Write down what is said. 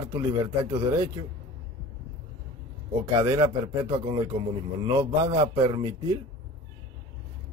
Tu libertad y tus derechos o cadena perpetua con el comunismo. No van a permitir.